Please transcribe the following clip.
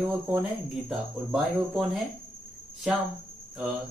ओर कौन है? गीता। और बाईं ओर कौन है? श्याम।